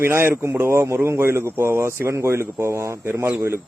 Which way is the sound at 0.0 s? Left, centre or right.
Right.